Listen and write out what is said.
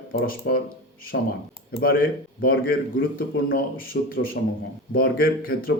পরস্পর সমান। এবারে বর্গের গুরুত্বপূর্ণ সূত্রসমূহ। বর্গের ক্ষেত্রফল।